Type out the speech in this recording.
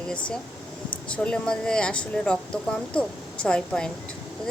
গেছে। শরীরের মধ্যে আসলে রক্ত কম তো, 6 পয়েন্ট।